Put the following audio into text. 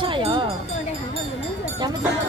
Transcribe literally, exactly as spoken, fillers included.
Sao vậy?